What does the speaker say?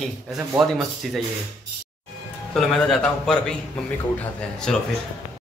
वैसे बहुत ही मस्त चीज़ है ये। चलो मैं तो जाता हूँ ऊपर, अभी मम्मी को उठाते हैं। चलो फिर।